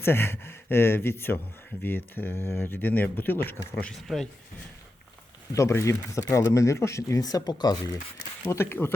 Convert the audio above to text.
Це від цього, від рідини бутилочка, хороший спрей. Добре їм заправили мильний розчин, і він все показує. Отак.